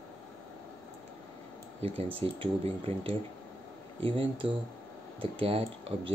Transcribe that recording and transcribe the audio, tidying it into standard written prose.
You can see 2 being printed, even though the cat object.